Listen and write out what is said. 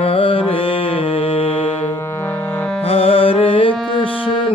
Hare, Hare Krishna.